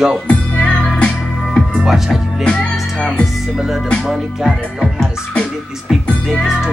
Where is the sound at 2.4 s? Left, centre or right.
Centre.